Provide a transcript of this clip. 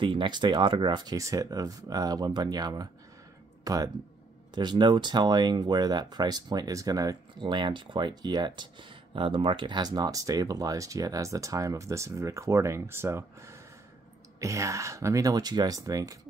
The next day autograph case hit of Wembanyama. But there's no telling where that price point is going to land quite yet. The market has not stabilized yet as the time of this recording. So, yeah, let me know what you guys think.